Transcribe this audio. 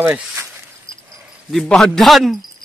Guys. Di badan.